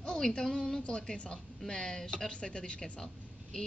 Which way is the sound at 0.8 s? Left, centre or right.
Left.